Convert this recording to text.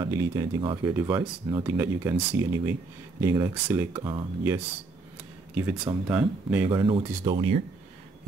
Delete anything off your device, nothing that you can see anyway. Then you're going to select yes, give it some time. Now you're going to notice down here.